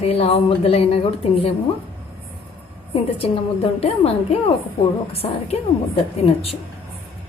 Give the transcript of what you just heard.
లావు ముద్దలైనా కూడా తినలేము. ఇంత చిన్న ముద్ద ఉంటే మనకి ఒకసారికి ముద్ద తినచ్చు.